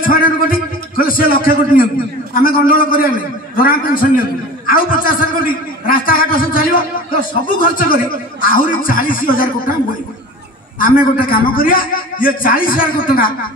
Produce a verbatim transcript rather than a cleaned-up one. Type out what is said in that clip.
ଛଅ ହଜାର କୋଟି କହିଲେ ସେ ଲକ୍ଷେ କୋଟି ନିଅନ୍ତୁ, ଆମେ ଗଣ୍ଡଗୋଳ କରିବା ନାହିଁ, ଦରମା ପେନସନ ନିଅନ୍ତୁ। ଆଉ ପଚାଶ ହଜାର କୋଟି ରାସ୍ତାଘାଟ ସବୁ ଚାଲିବ। ତ ସବୁ ଖର୍ଚ୍ଚ କରି ଆହୁରି ଚାଳିଶ ହଜାର କୋଟି ଟଙ୍କା ବଳିବ। ଆମେ ଗୋଟେ କାମ କରିବା, ଇଏ ଚାଳିଶ ହଜାର କୋଟି ଟଙ୍କା।